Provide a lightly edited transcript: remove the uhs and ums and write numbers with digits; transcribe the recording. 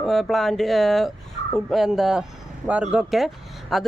Plant എന്താ വർഗമൊക്കെ അത്.